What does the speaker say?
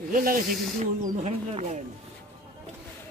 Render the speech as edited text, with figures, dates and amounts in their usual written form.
এগুলো লাগাইছে কিন্তু অন্যখানে লাগায়নি।